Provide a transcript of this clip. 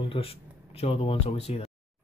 To show the ones that we see.